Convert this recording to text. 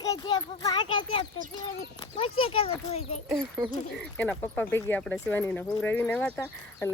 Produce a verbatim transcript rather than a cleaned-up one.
એના પપ્પા ભેગી આપણે શિવાનીને હું રવીને આવ્યા હતા એટલે.